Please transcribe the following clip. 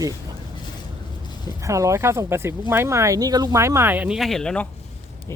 500ค่าส่ง80ลูกไม้ใหม่นี่ก็ลูกไม้ใหม่อันนี้ก็เห็นแล้วเนาะ